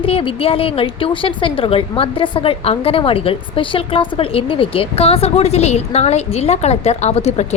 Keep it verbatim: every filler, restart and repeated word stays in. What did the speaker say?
കേന്ദ്രീയ വിദ്യാലയങ്ങൾ, ട്യൂഷൻ സെന്ററുകൾ, മദ്രസകൾ, അംഗനവാടികൾ, സ്പെഷ്യൽ ക്ലാസുകൾ എന്നിവയ്ക്ക് കാസർഗോഡ് ജില്ലയിൽ നാളെ ജില്ലാ കളക്ടർ അവധി പ്രഖ്യാപിച്ചു.